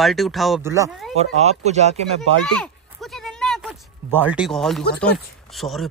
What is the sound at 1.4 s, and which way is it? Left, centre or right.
Speech, centre.